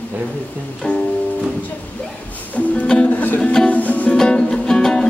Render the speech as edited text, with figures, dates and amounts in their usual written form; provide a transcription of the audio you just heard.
Everything.